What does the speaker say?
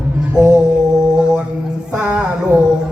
โอนซาโล